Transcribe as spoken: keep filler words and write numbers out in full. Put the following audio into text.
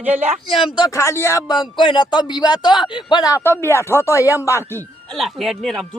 એમ તો ખાલી આ બંકો નતો બીવાતો, પણ આ તો બેઠો તો એમ બાકી. અલા હેડ ને રમતું.